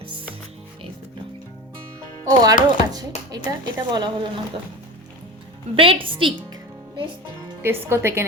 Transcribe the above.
এই দুটো। ও আরও আছে, এটা এটা বলা হলো না তো। ব্রেড স্টিক টেস্কো থেকে।